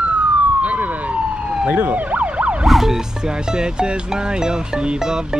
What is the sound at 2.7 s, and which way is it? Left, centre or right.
Music, centre.